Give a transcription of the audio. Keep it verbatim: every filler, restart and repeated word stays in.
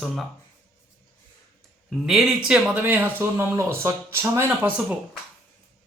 నేనిచ్చే మధుమేహ చూర్ణంలో స్వచ్ఛమైన పసుపు.